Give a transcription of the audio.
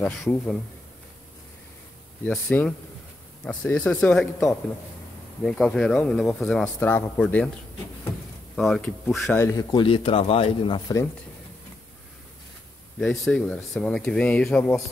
Da chuva, né? E assim, esse vai ser o ragtop, né? Bem caveirão, ainda vou fazer umas travas por dentro. Na hora que puxar ele, recolher e travar ele na frente. E é isso aí, galera. Semana que vem aí já mostro.